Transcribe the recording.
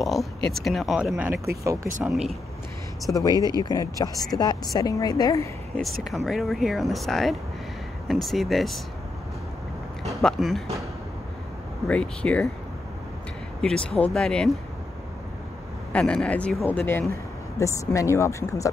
It's going to automatically focus on me. So the way that you can adjust that setting right there is to come right over here on the side and see this button right here. You just hold that in, and then as you hold it in, this menu option comes up.